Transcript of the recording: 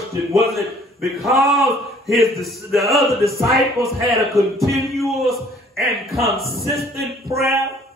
Was it because the other disciples had a continuous and consistent prayer?